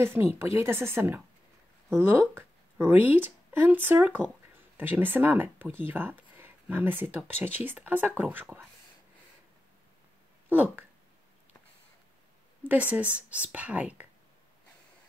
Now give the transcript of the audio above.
With me. Podívejte se se mnou. Look, read and circle. Takže my se máme podívat, máme si to přečíst a zakroužkovat. Look. This is Spike.